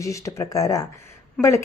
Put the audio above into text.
ವಿಶಿಷ್ಟ ಪ್ರಕಾರ ಬಳಕೆ.